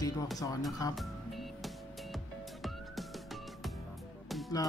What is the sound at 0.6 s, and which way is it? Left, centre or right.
Music, centre.